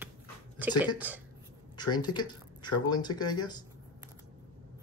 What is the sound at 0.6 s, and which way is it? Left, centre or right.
Speech, centre.